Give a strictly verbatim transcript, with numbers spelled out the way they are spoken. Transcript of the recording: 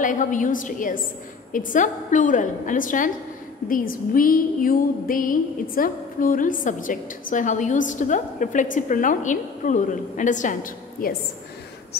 I have used S. It's a plural. Understand? These we, you, they, it's a plural subject. So I have used the reflexive pronoun in plural. Understand? Yes.